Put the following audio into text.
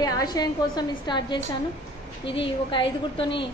ఆశయం కోసం ఇది స్టార్ట్ చేశాను. ఇది ఒక ఐదుగురితోని.